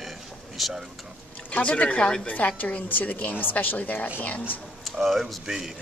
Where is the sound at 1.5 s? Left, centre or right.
Left.